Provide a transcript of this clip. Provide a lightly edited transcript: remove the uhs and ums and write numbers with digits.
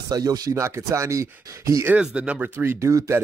Masayoshi Nakatani. He is the number 3 dude that